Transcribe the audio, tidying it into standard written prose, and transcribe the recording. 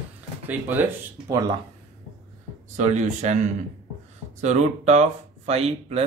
So இப்போது போடலாம் solution. So root of 5 plus.